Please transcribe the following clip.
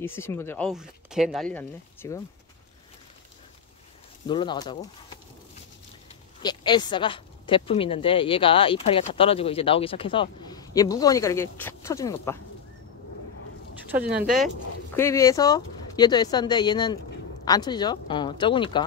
있으신 분들, 어우, 개 난리 났네 지금. 놀러 나가자고. 얘 엘사가 대품이 있는데 얘가 이파리가 다 떨어지고 이제 나오기 시작해서 얘 무거우니까 이렇게 축 처지는 것 봐. 축 처지는데 그에 비해서 얘도 엘사인데 얘는 안 처지죠. 적으니까.